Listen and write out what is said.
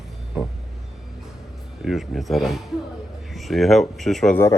O, już mnie zaraz przyszła Zara.